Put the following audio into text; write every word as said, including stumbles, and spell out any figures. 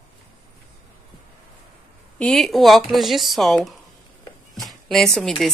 E o óculos de sol. Lenço umedecido.